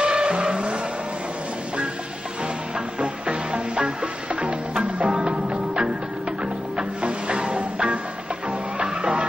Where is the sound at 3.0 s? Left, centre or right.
Right.